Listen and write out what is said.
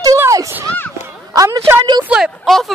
Legs. I'm gonna try and do a flip off of.